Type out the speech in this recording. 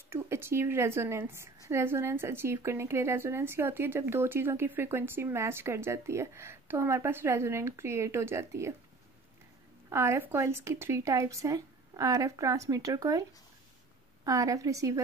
To achieve resonance, resonance achieve करने के लिए। रेजोनेंस क्या होती है? जब दो चीज़ों की फ्रीक्वेंसी मैच कर जाती है तो हमारे पास रेजोनेंस क्रिएट हो जाती है। RF coils की 3 टाइप्स हैं, RF transmitter coil, RF receiver।